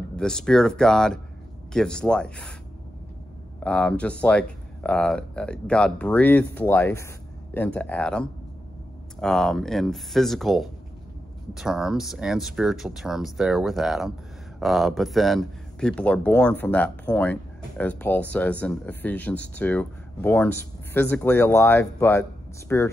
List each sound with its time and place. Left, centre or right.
0.1 s speech: centre
3.6 s speech: centre